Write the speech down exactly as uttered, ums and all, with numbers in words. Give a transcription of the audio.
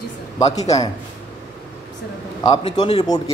बाकी कहाँ हैं? आपने क्यों नहीं रिपोर्ट किया?